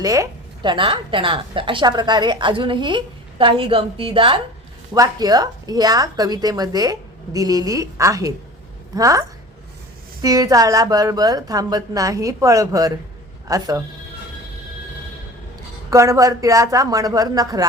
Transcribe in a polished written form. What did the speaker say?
टणा टणा. तर अशा प्रकारे अजूनही काही गमतीदार वाक्य ह्या कवितेमध्ये दिलेली आहेत. हां, तीळ चाळला भरभर, थांबत नाही पळभर, असं. कणभर तिळाचा मणभर नखरा.